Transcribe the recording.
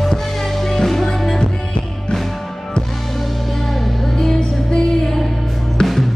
Szeretném, hogy ne félj, kár, hogy kell, hogy én se féljek.